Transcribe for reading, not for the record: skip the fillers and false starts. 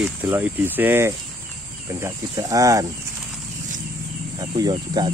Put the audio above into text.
Deloki dhisik ben gak kidakan. Aku ya juga.